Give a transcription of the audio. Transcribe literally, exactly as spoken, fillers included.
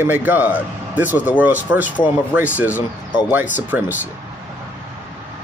A god. This was the world's first form of racism or white supremacy.